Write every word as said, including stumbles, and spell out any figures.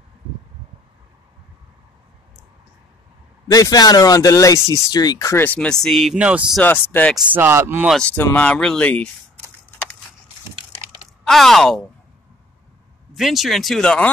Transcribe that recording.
They found her on Delancey Street Christmas Eve. No suspects sought, much to my relief. Oh! Venture into the